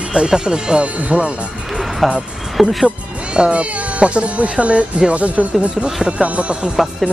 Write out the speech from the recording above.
এটা আসলে ভোলার না। 1995 সালে যে রজত জয়ন্তী হয়েছিল সেটাতে আমরা তখন ক্লাস 10-এ।